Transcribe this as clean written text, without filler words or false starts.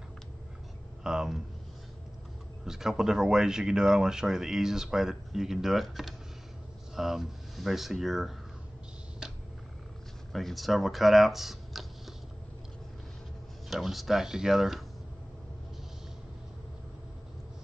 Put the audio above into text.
There's a couple different ways you can do it. I want to show you the easiest way that you can do it. Basically, you're making several cutouts. That one's stacked together.